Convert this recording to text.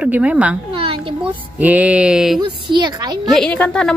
Pergi memang. Nein, die muss, Ye. Die muss hier rein. Ya, ini kan tanaman.